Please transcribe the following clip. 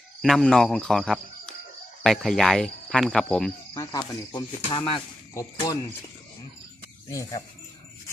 นำหนอของเขาครับ ไปขยายพันธุ์ครับผมมาครับอันนี้ผมสิพามากบพ่น นี่ครับ